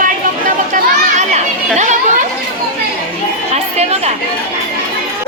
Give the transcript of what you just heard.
वाट बघता बघता मामा आला ना बाबू, हसते बघा.